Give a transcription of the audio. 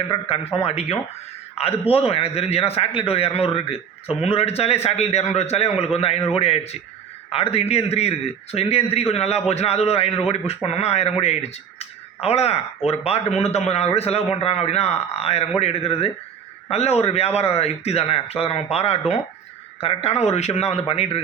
300 கன்ஃபார்மாக அடிக்கும். அது போதும் எனக்கு தெரிஞ்சு. ஏன்னா சேட்டலைட் ஒரு 200 இருக்குது. ஸோ 300 அடித்தாலே, சேட்டலைட் 200 வச்சாலே உங்களுக்கு வந்து 500 கோடி ஆயிடுச்சு. அடுத்து இந்தியன் 3 இருக்குது. ஸோ இந்தியன் 3 கொஞ்சம் நல்லா போச்சுன்னா அதில் ஒரு 500 கோடி புஷ் பண்ணோம்னா 1000 கோடி ஆயிடுச்சு. அவ்வளோதான். ஒரு பாட்டு 350 400 கோடி செலவு பண்ணுறாங்க அப்படின்னா 1000 கோடி எடுக்கிறது நல்ல ஒரு வியாபார யுக்தி தானே. ஸோ அதை நம்ம பாராட்டுவோம். கரெக்டான ஒரு விஷயம் தான் வந்து பண்ணிகிட்டு.